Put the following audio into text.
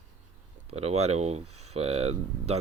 Переварював.